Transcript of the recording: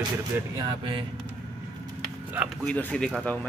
फिर प्लेट यहाँ पे आपको इधर से दिखाता हूँ मैं।